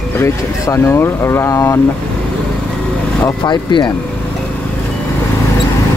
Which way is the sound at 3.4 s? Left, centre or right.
Centre.